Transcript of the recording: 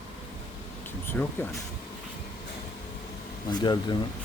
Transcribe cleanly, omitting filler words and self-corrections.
Kimse yok yani. Ben geldiğim.